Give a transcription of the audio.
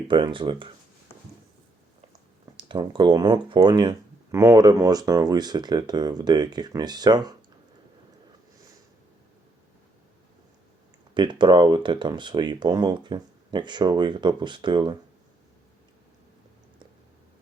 Пензлик. Там колонок, поні. Море можна висвітлити в деяких місцях. Підправити там свої помилки, якщо ви їх допустили.